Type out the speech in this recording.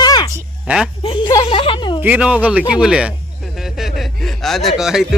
হ্যাঁ, কি নমো করলি, কি বলে? আর দেখো এই।